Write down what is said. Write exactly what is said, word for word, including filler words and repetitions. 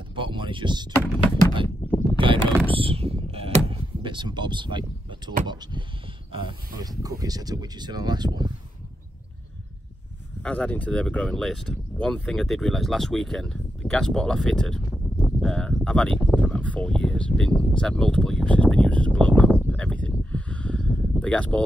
The bottom one is just like guide ropes, uh, bits and bobs, like a toolbox. Uh, obviously the cooking setup, which is in the last one. As adding to the ever-growing list, one thing I did realise last weekend, the gas bottle I fitted, uh, I've had it for about four years, been, it's had multiple uses, been used as a blow lamp, everything. The gas bottle